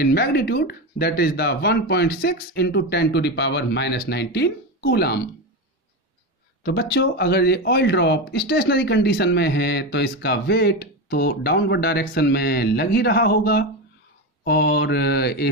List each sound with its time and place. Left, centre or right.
0.0 s speech: left
6.6 s speech: left
14.4 s mantra: left